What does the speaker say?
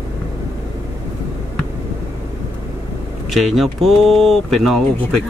Chế nhau bố bên nó bố phải.